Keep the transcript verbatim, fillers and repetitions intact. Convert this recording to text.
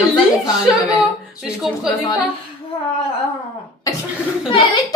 Les chevaux. Mais je comprenais pas. Elle est